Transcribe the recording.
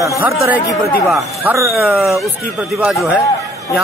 हर तरह की प्रतिभा, हर उसकी प्रतिभा जो है।